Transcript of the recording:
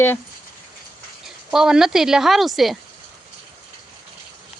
પવન નથી એટલે સારું છે.